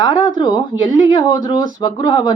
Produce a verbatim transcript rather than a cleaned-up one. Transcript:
ಯಾರಾದರೂ ಎಲ್ಲಿಗೆ ಹೋದರೂ ಸ್ವಗೃಹವನ್ನು.